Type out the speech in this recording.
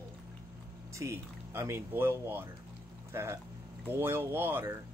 Tea. I mean, boil water. Boil water.